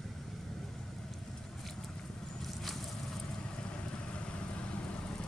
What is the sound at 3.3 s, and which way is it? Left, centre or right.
Vehicle, centre.